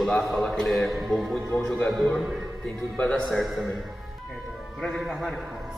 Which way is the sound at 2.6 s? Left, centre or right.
Centre.